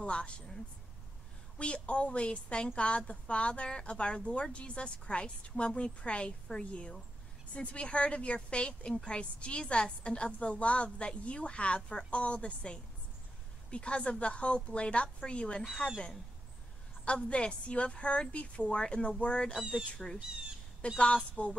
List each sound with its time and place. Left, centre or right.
0.0 s a woman's voice: left
1.6 s a woman's voice: left
17.0 s a woman's voice: left
20.0 s speech: centre
21.0 s speech: left